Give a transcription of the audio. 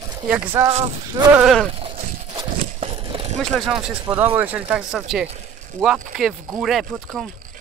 Jak zawsze. Myślę, że wam się spodobał. Jeżeli tak, zostawcie łapkę w górę pod.